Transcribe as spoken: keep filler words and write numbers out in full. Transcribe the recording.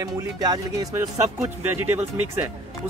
मूली, प्याज, लेकिन इसमें जो सब कुछ वेजिटेबल्स मिक्स है।